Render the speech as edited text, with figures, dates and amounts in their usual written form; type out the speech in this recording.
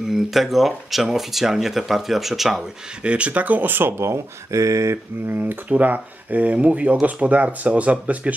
Tego, czemu oficjalnie te partie zaprzeczały. Czy taką osobą, która mówi o gospodarce, o zabezpieczeniu